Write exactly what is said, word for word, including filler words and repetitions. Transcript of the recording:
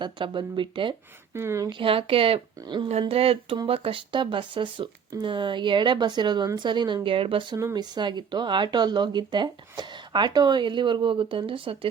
ಹತ್ರ ಬಂದುಬಿಟ್ಟೆ. ಯಾಕೆ ಅಂದರೆ ತುಂಬ ಕಷ್ಟ ಬಸ್ಸಸ್ಸು. ಎರಡೇ ಬಸ್ ಇರೋದು. ಒಂದು ಸರಿ ನನಗೆ ಎರಡು ಬಸ್ಸೂ ಮಿಸ್ ಆಗಿತ್ತು. ಆಟೋ ಅಲ್ಲಿ ಹೋಗಿದ್ದೆ. ಆಟೋ ಎಲ್ಲಿವರೆಗೂ ಹೋಗುತ್ತೆ ಅಂದರೆ ಸತ್ಯ.